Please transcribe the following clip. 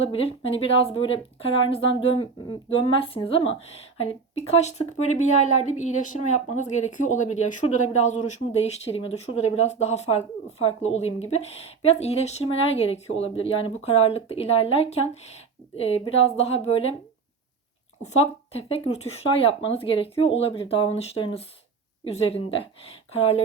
Olabilir. Hani biraz böyle kararınızdan dönmezsiniz ama hani birkaç tık böyle bir yerlerde bir iyileştirme yapmanız gerekiyor olabilir. Ya şurada da biraz duruşumu değiştireyim ya da şurada da biraz daha farklı olayım gibi biraz iyileştirmeler gerekiyor olabilir. Yani bu kararlılıkla ilerlerken biraz daha böyle ufak tefek rötuşlar yapmanız gerekiyor olabilir davranışlarınız üzerinde. Kararlarınız.